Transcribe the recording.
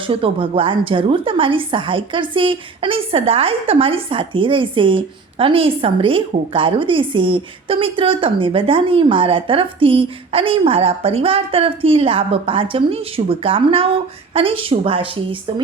તો ભગવાન જરૂર તમારી સહાય કરશે અને સદાય તમારી સાથે રહેશે અને સમરે હોકારો દેશે. તો મિત્રો, તમને બધાને મારા તરફથી અને મારા પરિવાર તરફથી લાભ પાંચમની શુભકામનાઓ અને શુભાશીષ. તો.